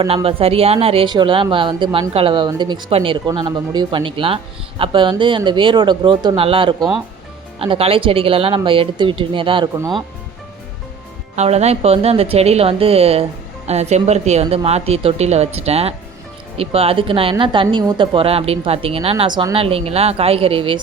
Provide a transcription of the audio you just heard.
நம்ம சரியான ரேஷியோவில் தான் நம்ம வந்து மண் கலவை வந்து மிக்ஸ் பண்ணியிருக்கோம்னு நம்ம முடிவு பண்ணிக்கலாம். அப்போ வந்து அந்த வேரோட க்ரோத்தும் நல்லாயிருக்கும். அந்த களை செடிகளெல்லாம் நம்ம எடுத்து விட்டுனே தான் இருக்கணும். அவ்வளோதான். இப்போ வந்து அந்த செடியில் வந்து செம்பருத்தியை வந்து மாற்றி தொட்டியில் வச்சுட்டேன். இப்போ அதுக்கு நான் என்ன தண்ணி ஊற்ற போகிறேன் அப்படின்னு பார்த்தீங்கன்னா, நான் சொன்னேன் இல்லைங்களா, காய்கறி வேஸ்ட்.